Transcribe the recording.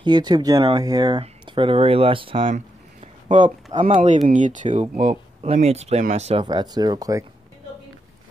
YouTube General here for the very last time. Well, I'm not leaving YouTube. Well, let me explain myself actually real quick.